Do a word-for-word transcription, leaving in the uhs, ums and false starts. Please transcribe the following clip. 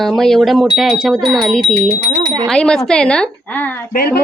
मग एवढ्या मोठ्या ह्याच्यामधून आली ती. आई, मस्त आहे ना?